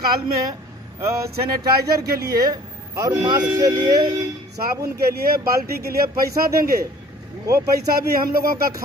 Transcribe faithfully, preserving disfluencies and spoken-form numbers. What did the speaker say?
काल में सैनिटाइजर के लिए और मास्क के लिए, साबुन के लिए, बाल्टी के लिए पैसा देंगे, वो पैसा भी हम लोगों का।